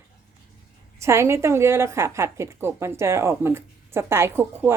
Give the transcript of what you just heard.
ใช้ไม่ต้องเยอะแล้วค่ะ ผัดเผ็ดกบมันจะออกเหมือนสไตล์คั่ว